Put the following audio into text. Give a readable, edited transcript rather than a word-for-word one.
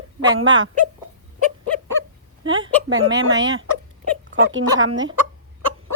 แบ่งเปล่า ฮะแบ่งแม่ไหมอ่ะ ขอกินคำเนี่ย